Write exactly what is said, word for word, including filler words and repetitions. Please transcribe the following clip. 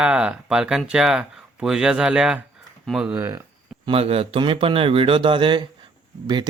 पालकांच्या पूजा झाल्या. मग मग तुम्ही पण व्हिडिओद्वारे भेटी.